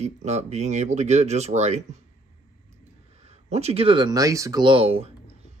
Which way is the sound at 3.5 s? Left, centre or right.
Right.